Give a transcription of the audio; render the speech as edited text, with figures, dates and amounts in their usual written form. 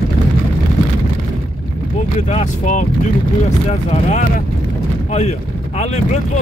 O povo grita asfalto de Urucuia, Serra Arara. Aí, ó. Ah, lembrando